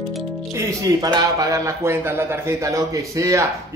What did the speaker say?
Y sí, para pagar las cuentas, la tarjeta, lo que sea.